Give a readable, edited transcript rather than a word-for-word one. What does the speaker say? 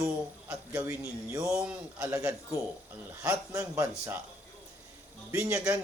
At gawin ninyong alagad ko ang lahat ng bansa. Binyagan.